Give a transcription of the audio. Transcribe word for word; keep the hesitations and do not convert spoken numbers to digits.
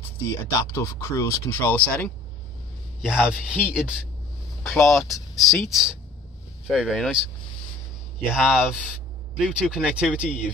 The adaptive cruise control setting. You have heated cloth seats, very, very nice. You have Bluetooth connectivity.